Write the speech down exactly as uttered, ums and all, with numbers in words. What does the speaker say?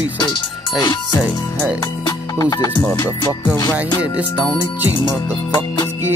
Hey, hey, hey, hey. Who's this motherfucker right here? This Stoney G, motherfuckers get.